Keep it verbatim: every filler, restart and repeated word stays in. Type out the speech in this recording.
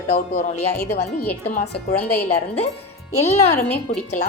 Doubt வரும் இல்லையா? இது வந்து எட்டு மாத குழந்தையிலேருந்து எல்லாருமே குடிக்கலாம்.